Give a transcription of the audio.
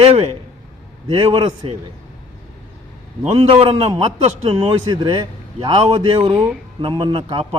ಸೇವೆ ದೇವರ ಸೇವೆ. ನೊಂದವರನ್ನು ಮತ್ತಷ್ಟು ನೋಯಿಸಿದರೆ ಯಾವ ದೇವರು ನಮ್ಮನ್ನು ಕಾಪಾಡ.